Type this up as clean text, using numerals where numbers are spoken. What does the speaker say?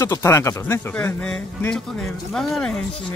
ちょっと足らんかったですね。そうやね。ちょっとね、曲がらへんしね。